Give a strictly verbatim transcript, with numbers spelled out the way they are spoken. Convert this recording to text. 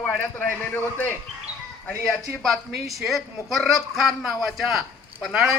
वाड्यात राहिलेले होते आणि याची बातमी शेख मुकर्रब खान नावाच्या पन्हाळ्या.